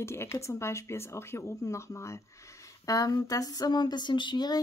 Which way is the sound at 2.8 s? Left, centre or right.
Left.